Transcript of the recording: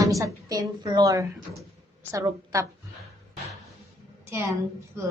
Kami sa 10th floor sa rooftop. 10th floor.